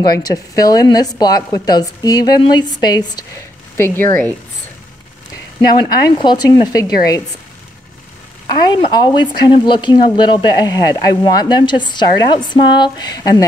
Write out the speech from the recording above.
Going to fill in this block with those evenly spaced figure eights. Now when I'm quilting the figure eights, I'm always kind of looking a little bit ahead. I want them to start out small and